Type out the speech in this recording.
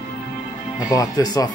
I bought this off